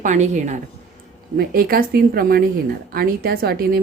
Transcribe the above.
पाणी घेणार, मग एकाच तीन प्रमाणे घेणार आणि त्याच वाटीने.